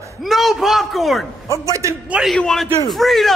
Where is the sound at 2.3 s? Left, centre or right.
Centre.